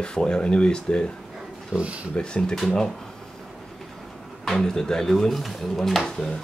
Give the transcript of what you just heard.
F4L anyway is there. So the vaccine taken out. One is the diluent and one is the